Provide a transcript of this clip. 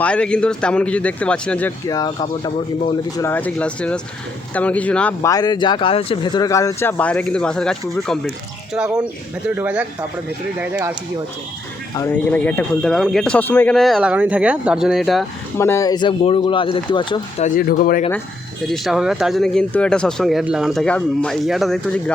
বাইরে কিন্তু তেমন কিছু দেখতে পাচ্ছি না যে কাপড় টাপড় কিংবা অন্য কিছু লাগাচ্ছে, গ্লাস টেলাস তেমন কিছু না। বাইরে যা কাজ হচ্ছে ভেতরে কাজ হচ্ছে, আর বাইরে কিন্তু বাঁশের কাজ পুরোপুরি কমপ্লিট। চলো এখন ভেতরে ঢোকা যাক, তারপরে ভেতরে দেখা যাক আর কী কী হচ্ছে। আর এইখানে গেটটা খুলতে হবে, এখন গেটটা সবসময় এখানে লাগানোই থাকে, তার জন্য এটা মানে এইসব গরুগুলো আছে দেখতে পাচ্ছ, তারা যে ঢুকে পড়ে এখানে ডিস্টার্ব হবে, তার জন্য কিন্তু এটা সবসময় গেট লাগানো থাকে। আর ইয়াটা দেখতে পাচ্ছি।